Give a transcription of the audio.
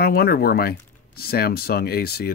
I wondered where my Samsung AC